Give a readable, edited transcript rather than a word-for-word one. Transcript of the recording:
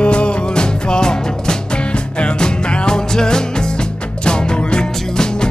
And fall, and the mountains tumble into.